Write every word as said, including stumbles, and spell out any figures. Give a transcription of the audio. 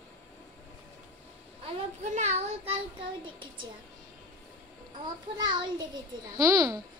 আমার ফোনে আউল কালকে আমি দেখেছিলাম, আমার ফোনে আউল দেখেছিলাম। হুম।